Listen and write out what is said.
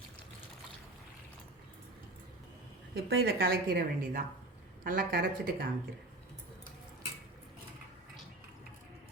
இப்போ இதை கலக்கிற வேண்டிதான். நல்லா கரைச்சிட்டு காமிக்கிறேன்.